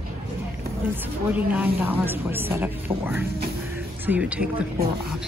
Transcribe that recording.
It's $49 for a set of four. So you would take the four off.